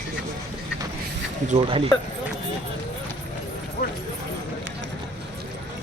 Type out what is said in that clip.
जोड आली.